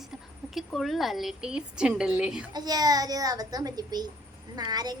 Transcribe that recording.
ഒക്കെ കൊള്ളാല്ലേ, ടേസ്റ്റ് ഉണ്ടല്ലേ? പക്ഷേ ഒരു അബദ്ധം പറ്റിപ്പോയി. നാരങ്ങ.